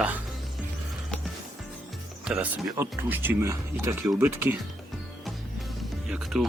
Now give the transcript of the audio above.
Teraz sobie odtłuścimy i takie ubytki jak tu.